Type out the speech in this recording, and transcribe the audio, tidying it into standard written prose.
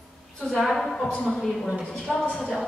Zu sagen, ob sie noch leben oder nicht. Ich glaube, das hat er auch.